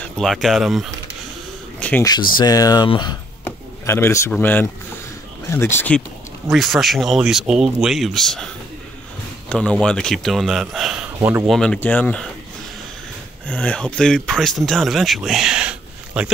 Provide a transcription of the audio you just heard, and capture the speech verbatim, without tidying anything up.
Black Adam, King Shazam, Animated Superman. Man, they just keep refreshing all of these old waves. Don't know why they keep doing that. Wonder Woman again. I hope they price them down eventually. Like